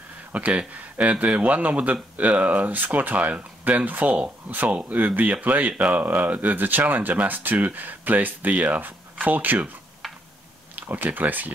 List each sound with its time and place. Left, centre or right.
0.3 s speech: right
10.8 s speech: right